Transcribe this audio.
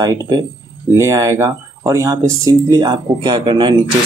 Site पे ले आएगा और यहाँ पे सिंपली आपको क्या करना है, नीचे।